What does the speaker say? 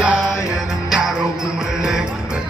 Ng araw bumalik.